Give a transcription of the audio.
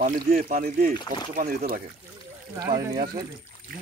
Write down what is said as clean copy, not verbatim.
পানি দিয়ে স্বচ্ছ পানি দিতে রাখেন, পানি নিয়ে আসেন।